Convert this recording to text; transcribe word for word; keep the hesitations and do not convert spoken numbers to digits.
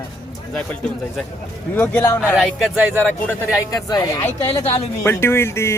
जाय, पलटी होऊन जाय, जाय. योग्य लावणार. अरे ऐकत जाय जरा, कुठं तरी ऐकत जाय. ऐकायला आलो मी. पलटी होईल ती.